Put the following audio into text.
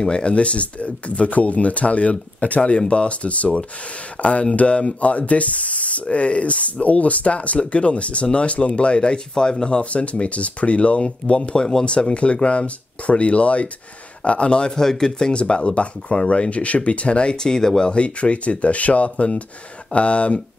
Anyway, and this is the called an Italian bastard sword. And this is, all the stats look good on this. It's a nice long blade, 85.5 centimeters, pretty long, 1.17 kilograms, pretty light. And I've heard good things about the Battlecry range. It should be 1080, they're well heat treated, they're sharpened.